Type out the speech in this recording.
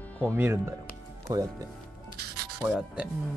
こう見るんだよ。こうやって。こうやって。